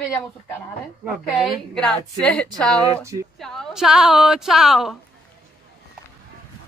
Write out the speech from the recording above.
Vediamo sul canale. Ok, Va bene, grazie. Ciao. Arrivederci. Ciao. Ciao, ciao.